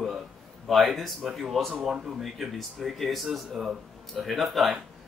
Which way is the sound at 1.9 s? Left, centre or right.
Centre.